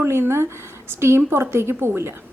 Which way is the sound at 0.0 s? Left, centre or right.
Right.